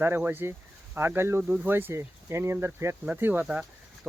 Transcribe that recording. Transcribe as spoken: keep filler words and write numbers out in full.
વધારે હોય છે. આગળનું દૂધ હોય છે એની અંદર ફેટ નથી હોતા. તો.